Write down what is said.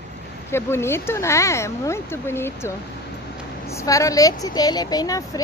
Que bonito, né? Muito bonito. Os faroletes dele é bem na frente.